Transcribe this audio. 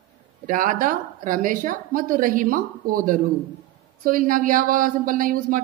ರಾಧಾ, ರಮೇಶ ಮತ್ತು ರಹೀಮ ಹೋದರು. ಸೊ ಇಲ್ಲಿ ನಾವು ಯಾವ ಸಿಂಬಲ್ನ ಯೂಸ್ ಮಾಡ್ತೀವಿ?